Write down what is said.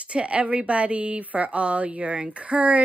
To everybody for all your encouragement.